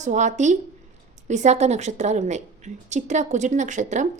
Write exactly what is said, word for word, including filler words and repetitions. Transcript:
స్వాతి, విశాఖ నక్షత్రాలు ఉన్నాయి. చిత్ర కుజుడి నక్షత్రం.